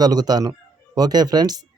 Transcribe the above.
గలుగుతాను. Okay friends.